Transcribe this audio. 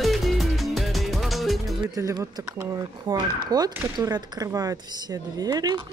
Мне выдали вот такой QR-код, который открывает все двери.